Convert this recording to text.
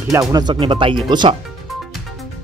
ढिला हुन सक्ने बताइएको छ।